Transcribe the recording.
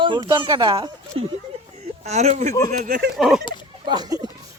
সুলতান কাটা। আরো বুঝতে।